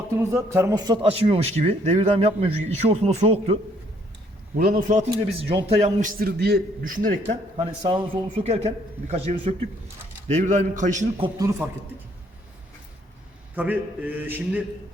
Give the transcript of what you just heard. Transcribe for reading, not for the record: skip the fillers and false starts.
Baktığımızda termostat açmıyormuş gibi, devir daim yapmıyormuş gibi iki hortumda soğuktu. Buradan da su atınca biz conta yanmıştır diye düşünerekten hani sağını solunu sökerken birkaç yeri söktük. Devir daimin kayışının koptuğunu fark ettik. Tabii şimdi.